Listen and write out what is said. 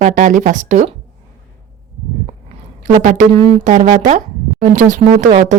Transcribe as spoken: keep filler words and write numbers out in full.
పట్టాలి ఫస్ట్. ఇలా పట్టిన తర్వాత కొంచెం స్మూత్ అవుతుంది.